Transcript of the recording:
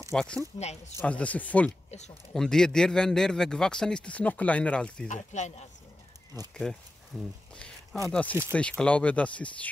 Wachsen? Nein, ist schon Also das ist voll. Ist schon fertig. Und der, wenn der weggewachsen ist, ist noch kleiner als diese. Ah, kleiner als diese. Okay. Ah, das ist, ich glaube, das ist.